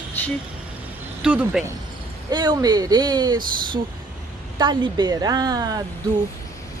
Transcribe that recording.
Tudo bem, eu mereço, tá liberado.